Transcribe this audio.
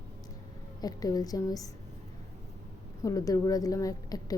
1 table চামচ হলুদের গুঁড়া দিলাম, 1।